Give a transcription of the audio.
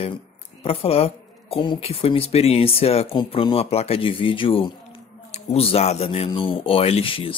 Para falar como que foi minha experiência comprando uma placa de vídeo usada, né, no OLX.